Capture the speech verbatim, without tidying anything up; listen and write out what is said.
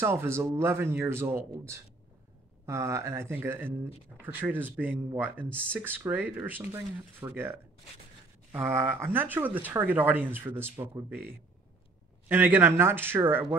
Is eleven years old, uh, and I think in portrayed as being what, in sixth grade or something? I forget. Uh, I'm not sure what the target audience for this book would be. And again, I'm not sure at what